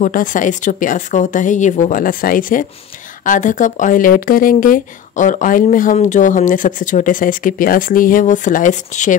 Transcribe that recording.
छोटा साइज़ जो प्याज का होता है ये वो वाला साइज़ है। आधा cup oil add करेंगे और ऑयल में हम जो हमने सबसे छोटे साइज़ की प्याज ली है वो स्लाइस शेप।